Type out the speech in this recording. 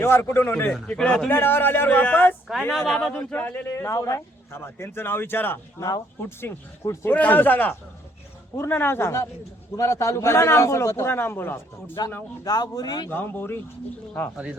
व्यवहार कुठून होणे? आपल्या नावावर आल्यावर वापस. काय नाव बाबा तुमचं? नाव काय? थांबा, त्यांचं नाव विचारा. नाव कुटसिंग. पूर्ण नाव सांगा. पूर्ण नाव सांगा. तुम्हाला तालुका. पूरा नाम बोलो, पूरा नाम बोलो आपका. गाव बोरी. गाव बोरी.